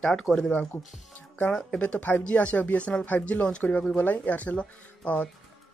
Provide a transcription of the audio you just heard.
Start କରିଦେବେ ଆଗକୁ, କାରଣ ଏବେ ତ 5G ଆସିବ। BSNL 5G launch କରିବାକୁ ଗଲା ଏୟାରସେଲ୍।